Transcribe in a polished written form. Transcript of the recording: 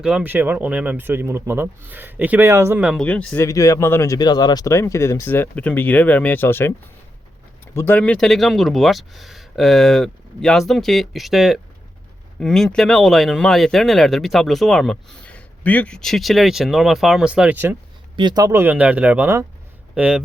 Takılan bir şey var. Onu hemen bir söyleyeyim unutmadan. Ekibe yazdım ben bugün. Size video yapmadan önce biraz araştırayım ki dedim, size bütün bilgileri vermeye çalışayım. Bunların bir Telegram grubu var. Yazdım ki işte mintleme olayının maliyetleri nelerdir? Bir tablosu var mı? Büyük çiftçiler için, normal farmerslar için bir tablo gönderdiler bana.